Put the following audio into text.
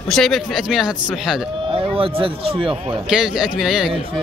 واش يبان لك في الاثمنه هذا الصبح هذا؟ ايوا تزادت شوية أخويا. كاين الاثمنه ياك؟